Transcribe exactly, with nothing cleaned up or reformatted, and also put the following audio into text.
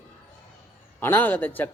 அநாகத.